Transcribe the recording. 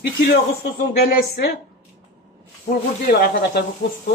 1 kilo kuskusun denesi. Bulgur değil arkadaşlar, bu kuskus.